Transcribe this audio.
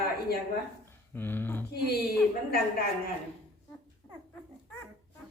อีหยังวะ ที่มันดังๆอ่ะ